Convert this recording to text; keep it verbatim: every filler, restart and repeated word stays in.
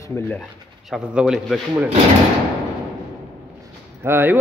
بسم الله. مش عارف الضوء اللي تبالكم ولا لا. ايوا.